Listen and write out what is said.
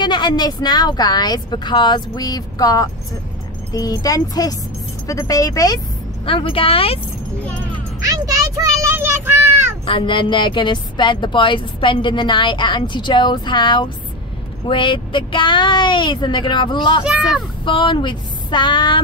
Gonna end this now, guys, because we've got the dentists for the babies, haven't we, guys? Yeah. And go to Olivia's house. And then they're gonna spend, the boys are spending the night at Auntie Joe's house with the guys, and they're gonna have lots of fun with Sam.